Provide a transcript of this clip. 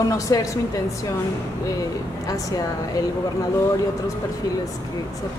Conocer su intención hacia el gobernador y otros perfiles que se